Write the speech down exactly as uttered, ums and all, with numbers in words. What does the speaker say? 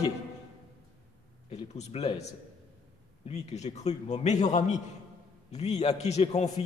Elle épouse Blaise, lui que j'ai cru mon meilleur ami, lui à qui j'ai confié.